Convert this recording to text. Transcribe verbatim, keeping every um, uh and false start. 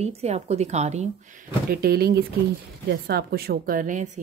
करीब से आपको दिखा रही हूँ डिटेलिंग इसकी, जैसा आपको शो कर रहे हैं।